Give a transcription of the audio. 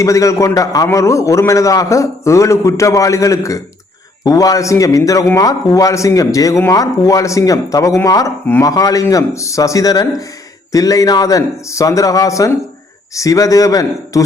நீதிபதிகள் கொண்ட அமர்வு ஒருமனதாக 7 குற்றவாளிகளுக்கு பூவாலசிங்கம் இந்திரகுமார், பூவாலசிங்கம் ஜெயகுமார், பூவாலசிங்கம் தவகுமார், மகாலிங்கம் சசிதரன், தில்லைநாதன் சந்திரஹாசன், சிவதேவன்